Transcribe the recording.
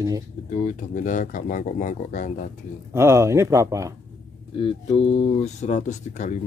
Ini. Itu domina gak mangkok-mangkok kan tadi. Oh, ini berapa? Itu 135.